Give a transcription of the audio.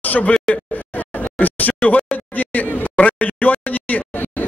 Щоб сьогодні в районі.